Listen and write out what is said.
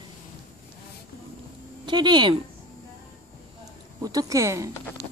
채림, 어떡해.